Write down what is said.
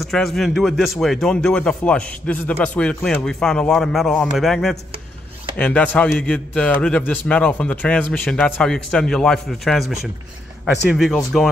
The transmission, do it this way. Don't do it the flush. This is the best way to clean it. We found a lot of metal on the magnet, and that's how you get rid of this metal from the transmission. That's how you extend your life of the transmission. I've seen vehicles going.